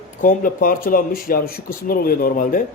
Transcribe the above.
Komple parçalanmış. Yani şu kısımlar oluyor normalde.